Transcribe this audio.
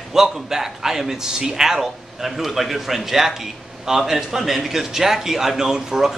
Welcome back. I am in Seattle, and I'm here with my good friend Jackie. And it's fun, man, because Jackie I've known for a